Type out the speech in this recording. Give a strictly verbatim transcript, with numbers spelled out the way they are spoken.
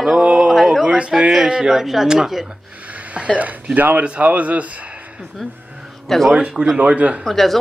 Hallo, Hallo, grüß dich. Mein Schatzelchen. Hallo. Die Dame des Hauses. Mhm. Und euch, gute Leute. Und der Sohn.